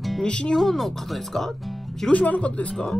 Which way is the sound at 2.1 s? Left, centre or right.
Left.